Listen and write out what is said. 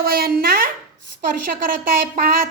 यांना स्पर्श करत आहे. पहा.